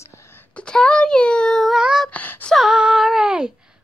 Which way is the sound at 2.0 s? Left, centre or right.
Left.